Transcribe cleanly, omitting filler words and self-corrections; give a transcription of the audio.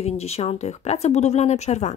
90. Prace budowlane przerwano.